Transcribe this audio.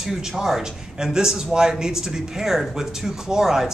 2 charge, and this is why it needs to be paired with two chlorides.